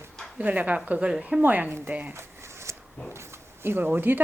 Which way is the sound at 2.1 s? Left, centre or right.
Right.